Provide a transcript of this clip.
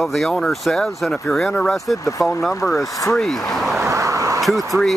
The owner says, and if you're interested, the phone number is 323.